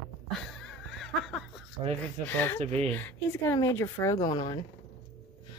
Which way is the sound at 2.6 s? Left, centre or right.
Right.